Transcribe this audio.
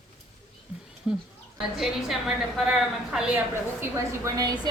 જેનિશા માટે ફરાળમાં ખાલી આપણે હુકી ભાજી બનાવી છે.